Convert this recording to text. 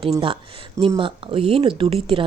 ನಿಮ್ಮ ಏನು ದುಡಿತೀರ.